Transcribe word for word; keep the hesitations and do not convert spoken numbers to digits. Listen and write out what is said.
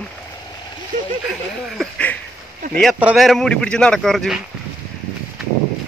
നീ എത്ര നേരം മൂടി പിടിച്ച് നടക്കും അർജുൻ?